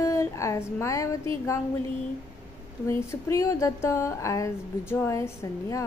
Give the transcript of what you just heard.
As Mayawati Ganguly, तो वहीं Supriyo Dutta as Bijoy Sanyal.